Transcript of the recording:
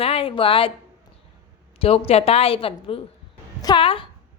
ไหนว่าโจกจะตายปันปลื้อค่ะ